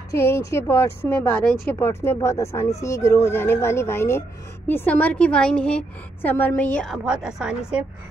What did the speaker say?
6 inch के pots में, 12 inch के पॉट्स में बहुत आसानी से ये ग्रो हो जाने वाली वाइन है। ये समर की वाइन है। समर में ये बहुत आसानी से।